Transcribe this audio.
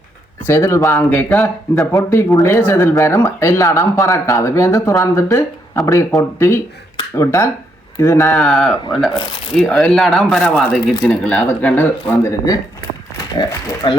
செதில் வாங்கிக்க இந்த பொட்டிக்குள்ளேயே செதில் வரும், எல்லா இடம் பறக்காது. இப்போ வந்து திறந்துட்டு அப்படியே கொட்டி விட்டால் இது நான் எல்லா இடம் பரவாது கிச்சனுக்குள்ள. அதுக்கண்டு வந்திருக்கு.